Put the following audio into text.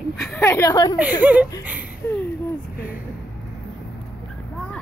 I know. That's good.